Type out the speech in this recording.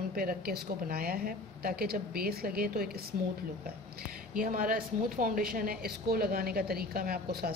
पे रख के इसको बनाया है ताकि जब बेस लगे तो एक स्मूथ लुक आए। ये हमारा स्मूथ फाउंडेशन है। इसको लगाने का तरीका मैं आपको साथ।